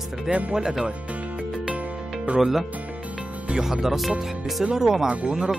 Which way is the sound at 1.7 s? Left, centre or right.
Right.